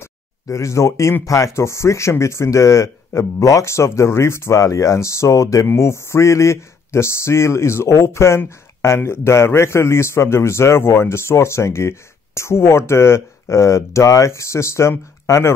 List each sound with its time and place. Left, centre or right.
0.0 s a sound: left
1.2 s speech: left
5.8 s a man's voice: left